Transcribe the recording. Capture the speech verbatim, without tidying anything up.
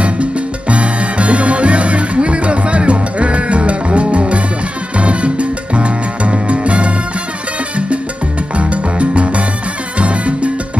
Y como diría Willy Rosario, es la cosa.